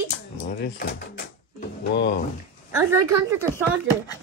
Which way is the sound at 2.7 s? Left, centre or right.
Centre.